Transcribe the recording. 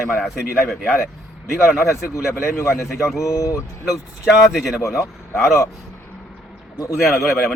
မှာအဆင်ပြေလိုက်ပဲဗျာတဲ့။အဓိကတော့နောက်ထပ်စစ်ကူလည်းပလဲမျိုးကနေစိတ်ကြောင်းထိုးလှုပ်ရှားစေခြင်းတယ်ပေါ့နော်။ဒါကတော့ဦးဇင်းကတော့ပြောလိုက်ပါလေ။